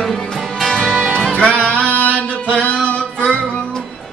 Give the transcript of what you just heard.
Tried to plow a furrow.